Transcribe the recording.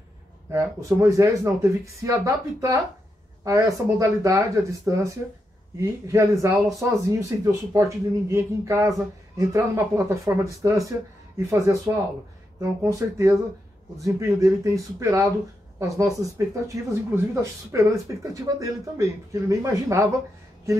O seu Moisés não, teve que se adaptar a essa modalidade à distância e realizar aula sozinho, sem ter o suporte de ninguém aqui em casa, entrar numa plataforma à distância e fazer a sua aula. Então, com certeza, o desempenho dele tem superado as nossas expectativas, inclusive está superando a expectativa dele também, porque ele nem imaginava que ele